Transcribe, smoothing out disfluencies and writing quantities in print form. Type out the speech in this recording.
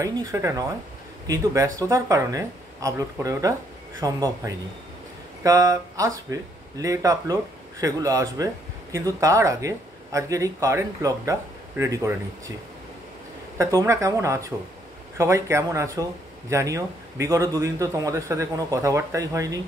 হয়নি সেটা নয়, কিন্তু ব্যস্ততার কারণে আপলোড করে ওটা সম্ভব হয়নি। তা আসবে, লেট আপলোড সেগুলো আসবে, কিন্তু তার আগে আজকের এই কারেন্ট ব্লগটা রেডি করে নিচ্ছি। তা তোমরা কেমন আছো, সবাই কেমন আছো জানিও। বিগত দুদিন তো তোমাদের সাথে কোনো কথাবার্তাই হয়নি।